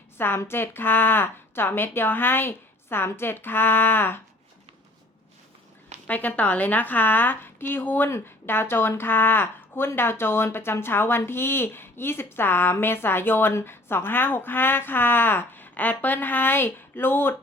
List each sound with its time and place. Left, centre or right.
0.2 s speech: left
6.1 s a woman's voice: left